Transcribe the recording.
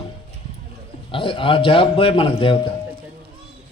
ఆ జాబే మనకు దేవత.